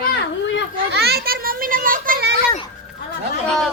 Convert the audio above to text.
આ તાર મમ્મીને મોકલ, હાલો.